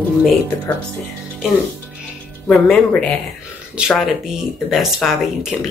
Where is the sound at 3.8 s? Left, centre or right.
Centre.